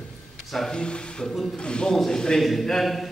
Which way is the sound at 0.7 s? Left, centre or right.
Centre.